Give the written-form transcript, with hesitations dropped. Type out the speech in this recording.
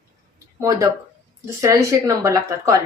मोदक दुसऱ्या दिवशी एक नंबर लागतात. क्वालिटी.